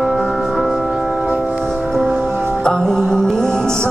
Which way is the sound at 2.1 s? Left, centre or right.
Right.